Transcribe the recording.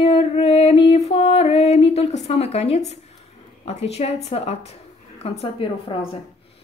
Ре, ми, фа, ре, ми. Только самый конец отличается от конца первой фразы.